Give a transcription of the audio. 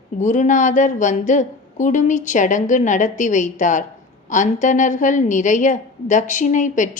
குருநாதர் வந்து குடுமிச் சடங்கு நடத்தி வைத்தார். அந்தணர்கள் நிறைய தக்ஷிணை பெற்றார்கள்.